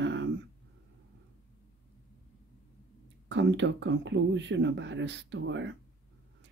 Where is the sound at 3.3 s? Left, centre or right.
Right.